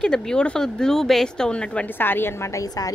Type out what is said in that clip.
ఇది beautiful blue బేస్తో ఉన్నటువంటి శారీ అనమాట ఈ శారీ.